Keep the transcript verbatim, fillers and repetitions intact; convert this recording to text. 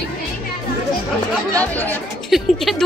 क्या?